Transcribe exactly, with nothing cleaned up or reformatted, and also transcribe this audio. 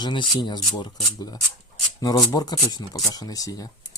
Вже не синя зборка буде. Ну, розборка точно поки що не синя.